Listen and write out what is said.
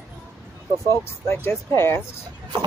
For folks that just passed.